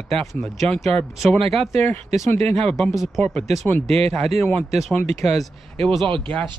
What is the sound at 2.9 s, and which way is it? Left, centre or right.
Speech, centre.